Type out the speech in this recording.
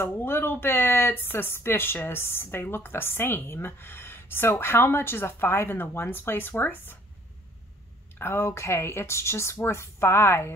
A little bit suspicious. They look the same. So how much is a 5 in the ones place worth? Okay, it's just worth 5.